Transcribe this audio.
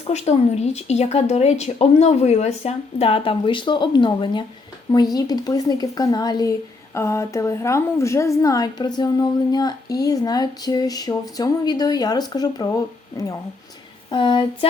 Безкоштовну річ, і яка, до речі, обновилася. Да, там вийшло обновлення. Мої підписники в каналі Телеграму вже знають про це оновлення і знають, що в цьому відео я розкажу про нього. Ця